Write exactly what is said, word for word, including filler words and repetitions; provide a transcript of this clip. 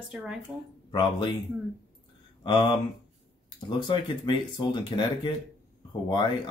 Rifle? Probably. Hmm. Um, it looks like it's made, sold in Connecticut, Hawaii,